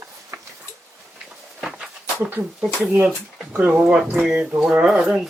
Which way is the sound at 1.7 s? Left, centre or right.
Centre.